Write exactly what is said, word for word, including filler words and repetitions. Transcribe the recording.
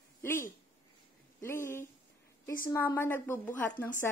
Lee! Lee! Is mama nagbubuhat ng